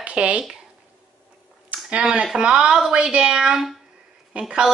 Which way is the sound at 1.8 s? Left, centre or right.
Centre.